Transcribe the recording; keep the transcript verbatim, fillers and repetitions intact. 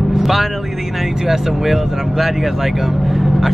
Finally, the E ninety-two has some wheels, and I'm glad you guys like them. I